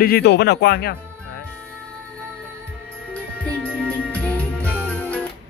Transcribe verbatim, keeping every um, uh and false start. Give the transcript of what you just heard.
Digital vẫn là quang nhá. Đấy.